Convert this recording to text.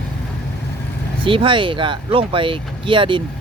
สีไผ่ก็ลงไปเกียร์ดิน